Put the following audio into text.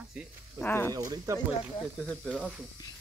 Sí, ahorita pues este es el pedazo.